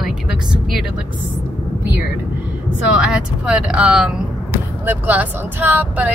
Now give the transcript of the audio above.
Like, it looks weird, it looks weird. So I had to put lip gloss on top, but I